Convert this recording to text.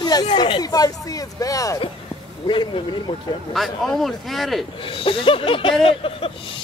65C is bad. We need more cameras. I almost had it. Did anybody get it?